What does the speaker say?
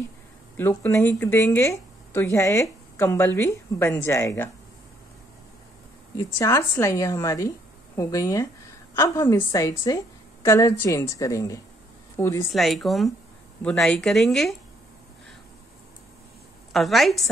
Look नहीं देंगे तो यह एक कंबल भी बन जाएगा। ये 4 सिलाइयाँ हमारी हो गई हैं। अब हम इस साइड से कलर चेंज करेंगे। पूरी सिलाई को हम बुनाई करेंगे और राइट।